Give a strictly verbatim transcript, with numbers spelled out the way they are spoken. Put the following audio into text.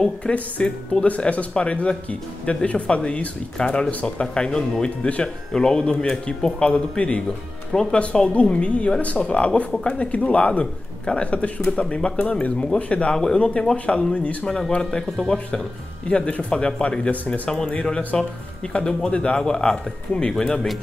Crescer todas essas paredes aqui. Já deixa eu fazer isso e, cara, olha só, tá caindo a noite, deixa eu logo dormir aqui por causa do perigo. Pronto, pessoal, dormi e olha só, a água ficou caindo aqui do lado. Cara, essa textura tá bem bacana mesmo. Eu gostei da água, eu não tinha gostado no início, mas agora até que eu tô gostando. E já deixa eu fazer a parede assim dessa maneira, olha só. E cadê o balde d'água? Ah, tá aqui comigo, ainda bem.